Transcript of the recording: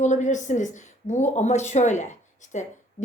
Olabilirsiniz. Bu ama şöyle işte.